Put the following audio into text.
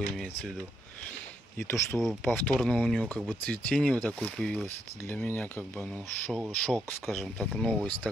Имеется в виду. И то, что повторно у нее как бы цветение вот такое появилось, это для меня как бы, ну, шок, скажем так, новость.